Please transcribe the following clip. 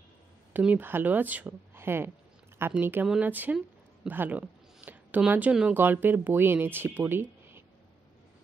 তুমি ভালো আছো? হ্যাঁ। আপনি কেমন আছেন? ভালো। তোমার জন্য গল্পের বই এনেছি পড়ি।